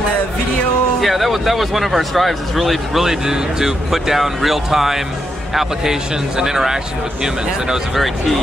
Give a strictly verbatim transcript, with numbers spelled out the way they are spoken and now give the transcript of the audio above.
The video. Yeah, that was that was one of our strives, is really, really to, to put down real-time applications and interaction with humans, Yeah. and it was a very key.